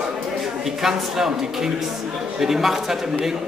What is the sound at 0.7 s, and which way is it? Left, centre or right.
A man's voice, centre.